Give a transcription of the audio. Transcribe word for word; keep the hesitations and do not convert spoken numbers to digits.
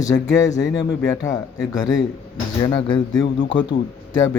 જગ્યાએ જઈને અમે બેઠા, એ ઘરે જેના ઘરે દેવ દુઃખ હતું ત્યાં.